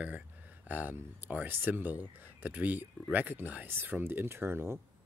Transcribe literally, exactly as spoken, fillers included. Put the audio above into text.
Um, or a symbol that we recognize from the internal.